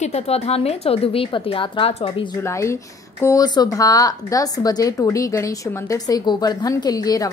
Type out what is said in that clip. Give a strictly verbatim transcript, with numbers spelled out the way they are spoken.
के तत्वाधान में चौदहवीं पदयात्रा चौबीस जुलाई को सुबह दस बजे टोडी गणेश मंदिर से गोवर्धन के लिए रवाना।